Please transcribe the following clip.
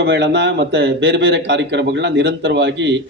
ಮೇಳನ ಮತ್ತು ಬೇರೆ ಬೇರೆ ಕಾರ್ಯಕ್ರಮಗಳನ್ನ ನಿರಂತರವಾಗಿ.